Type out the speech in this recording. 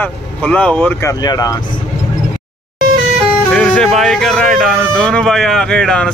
खुला और कर लिया डांस। फिर से भाई कर रहा है डांस, दोनों भाई आ गए डांस।